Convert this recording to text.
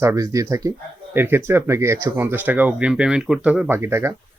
Service দিয়ে থাকি। এর ক্ষেত্রে আপনাকে 150 টাকা অগ্রিম পেমেন্ট করতে হবে, বাকি টাকা